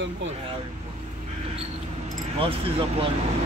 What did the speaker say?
Baš ti za plavi.